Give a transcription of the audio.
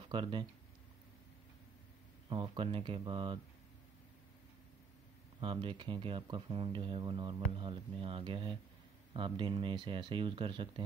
कर दें। ऑफ़ करने के बाद आप देखें कि आपका फ़ोन जो है वो नॉर्मल हालत में आ गया है। आप दिन में इसे ऐसे यूज़ कर सकते हैं।